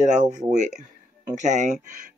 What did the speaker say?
It over with. Okay?